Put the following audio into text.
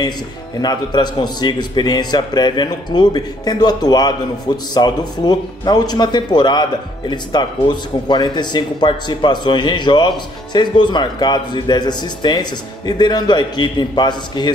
Renato traz consigo experiência prévia no clube, tendo atuado no futsal do Flu. Na última temporada, ele destacou-se com 45 participações em jogos, 6 gols marcados e 10 assistências, liderando a equipe em passes que